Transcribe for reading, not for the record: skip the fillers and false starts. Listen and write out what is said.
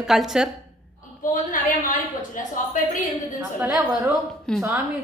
Culture. இப்போ வந்து நிறைய மாறி போச்சுல. சோ அப்ப எப்படி இருந்ததுன்னு சொல்லுங்க. அப்பெல்லாம் வரும் சுவாமி.